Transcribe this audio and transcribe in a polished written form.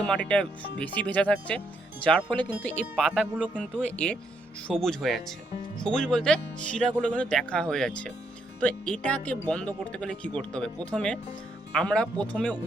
মাটিটা বেশি ভেজা থাকছে, যার ফলে কিন্তু এই পাতাগুলো কিন্তু এর সবুজ হয়ে যাচ্ছে। সবুজ বলতে শিরাগুলো কিন্তু দেখা হয়ে যাচ্ছে। তো এটাকে বন্ধ করতে গেলে কী করতে হবে? প্রথমে আমরা।